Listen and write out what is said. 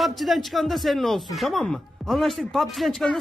PUBG'den çıkan da senin olsun, tamam mı? Anlaştık. PUBG'den çıkan da